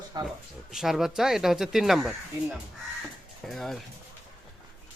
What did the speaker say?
ষাঁড় বাচ্চা। এটা হচ্ছে 3 নাম্বার। 3 নাম্বার। আর।